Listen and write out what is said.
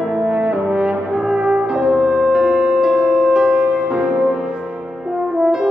(no speech)